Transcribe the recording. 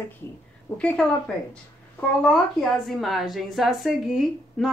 Aqui. O que que ela pede? Coloque as imagens a seguir na